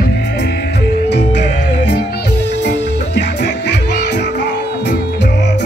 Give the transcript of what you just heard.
Can't take the water. No.